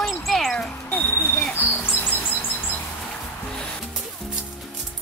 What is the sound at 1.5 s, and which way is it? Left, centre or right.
Chirp, left.